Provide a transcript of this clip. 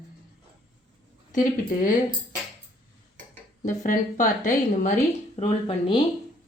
திருப்பிட்டு இந்த ஃப்ரண்ட் பார்ட்டை இந்த மாதிரி ரோல் பண்ணி.